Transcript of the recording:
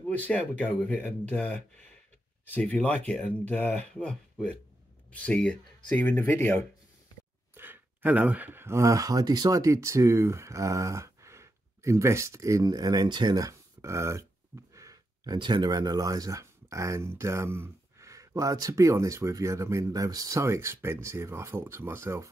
We'll see how we go with it and see if you like it, and well, we'll see you in the video. Hello, I decided to invest in an antenna analyzer, and well, to be honest with you, I mean, they were so expensive. I thought to myself,